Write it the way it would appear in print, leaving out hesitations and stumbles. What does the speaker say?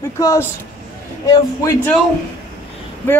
Because if we do,